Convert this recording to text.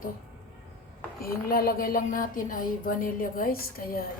Ito. Yung lalagay lang natin ay vanilla, guys. Kaya